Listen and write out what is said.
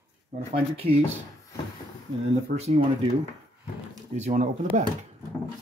You want to find your keys, and then the first thing you want to do is you want to open the back.